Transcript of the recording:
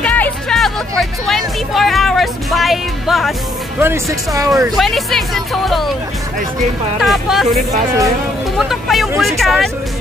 Guys, travel for 24 hours by bus. 26 hours. 26 in total. Nice game, pare. Tapos, Sulit ba, sulit? Pumutok pa yung bulkan.